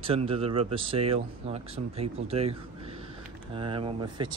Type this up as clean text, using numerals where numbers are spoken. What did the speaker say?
Under the rubber seal like some people do when we're fitting.